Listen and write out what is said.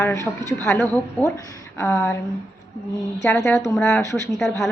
আর সব কিছু ভালো হোক ওর। আর যারা যারা তোমরা সুস্মিতার ভালো।